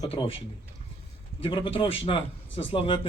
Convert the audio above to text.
Дніпропетровщини. Дніпропетровщина – це славноетнічний.